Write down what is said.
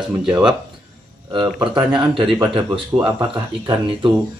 Menjawab pertanyaan daripada bosku, apakah ikan itu